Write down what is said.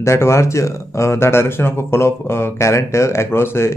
That was the direction of a flow of current across.